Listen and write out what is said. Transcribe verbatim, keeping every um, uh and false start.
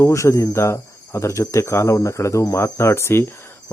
ಸಂತೋಷದಿಂದ ಅದರ ಜೊತೆ ಕಾಲವನ್ನು ಕಳೆದು ಮಾತನಾಡಿಸಿ.